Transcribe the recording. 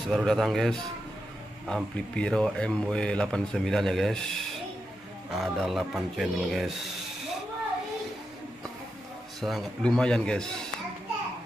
Baru datang guys, Amplifiro MW89 ya guys. Ada 8 channel guys. Sangat lumayan guys.